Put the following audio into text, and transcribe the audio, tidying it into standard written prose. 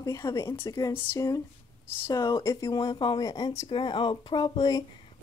I'll be having Instagram soon, so if you want to follow me on Instagram, I'll probably